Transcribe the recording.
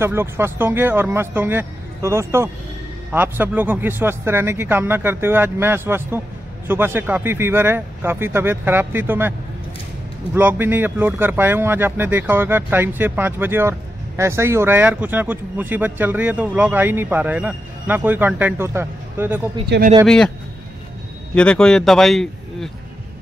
सब लोग स्वस्थ होंगे और मस्त होंगे। तो दोस्तों आप सब लोगों की स्वस्थ रहने की कामना करते हुए आज मैं अस्वस्थ हूँ। सुबह से काफ़ी फीवर है, काफ़ी तबीयत ख़राब थी, तो मैं व्लॉग भी नहीं अपलोड कर पाया हूँ। आज आपने देखा होगा टाइम से 5 बजे, और ऐसा ही हो रहा है यार, कुछ ना कुछ मुसीबत चल रही है तो व्लॉग आ ही नहीं पा रहा है ना, ना कोई कंटेंट होता। तो ये देखो पीछे मेरे अभी ये देखो ये दवाई।